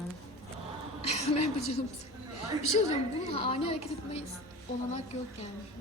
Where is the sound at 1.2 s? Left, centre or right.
Left.